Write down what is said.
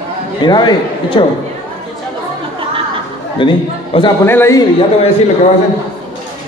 Mira, ve, bicho. Vení. O sea, ponela ahí y ya te voy a decir lo que va a hacer.